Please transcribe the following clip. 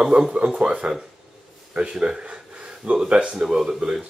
I'm quite a fan, as you know. I'm not the best in the world at balloons.